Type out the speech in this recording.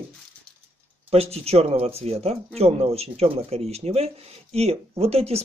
почти черного цвета, темно, очень темно-коричневые. И вот эти